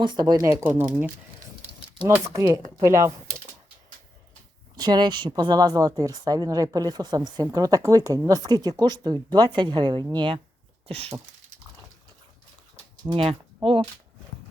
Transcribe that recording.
Ми з тобою не економні. Носки пиляв черешню, позалазила тирса, а він вже й пилісосом всім. Кажу, так викинь, носки ті коштують 20 гривень. Ні, ти що? Ні. О.